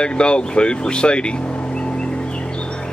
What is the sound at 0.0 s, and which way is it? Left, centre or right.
Speech, left.